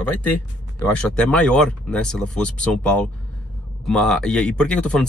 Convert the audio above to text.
Vai ter. Eu acho até maior, né, se ela fosse pro São Paulo. E por que eu tô falando de